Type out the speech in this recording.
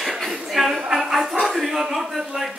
And I thought that you are not that like.